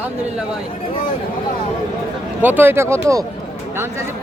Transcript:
আলহামদুলিল্লাহ ভাই। কত এটা কত? দাম চাইছি।